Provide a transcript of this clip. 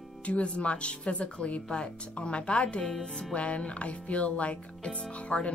do as much physically, but on my bad days when I feel like it's hard